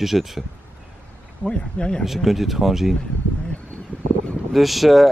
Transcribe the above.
Zutphen. Oh ja. Dus dan kunt u het gewoon zien. Ja. Dus.